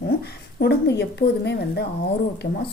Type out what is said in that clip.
உடம்பு எப்போதுமே வந்து ஆரோக்கியமாக.